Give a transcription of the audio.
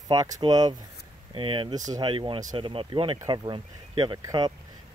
Foxglove, and this is how you want to set them up. You want to cover them. You have a cup.